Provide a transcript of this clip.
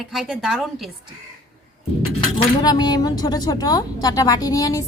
খাইতে দারুণ টেস্টি। বন্ধুরা, আমি এমন ছোট ছোট চারটা বাটি নিয়ে নিচ্ছি।